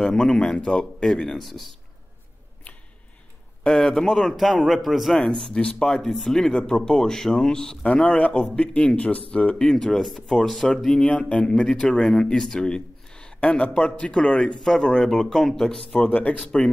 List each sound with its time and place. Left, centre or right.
0.1 s speech: centre
0.6 s speech: centre
3.6 s speech: centre
7.8 s speech: left
9.7 s speech: centre
10.9 s speech: left
16.1 s speech: left